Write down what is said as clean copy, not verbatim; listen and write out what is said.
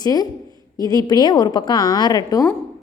இது இப்படியே ஒரு பக்கம் ஆறட்டும்.